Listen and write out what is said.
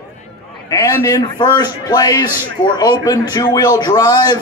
And in first place for open two-wheel drive,